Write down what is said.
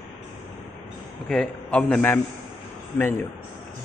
Okay, open the menu.